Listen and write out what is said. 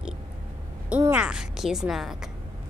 Ingakiznag.